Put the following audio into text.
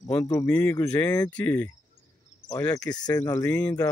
Bom domingo, gente. Olha que cena linda.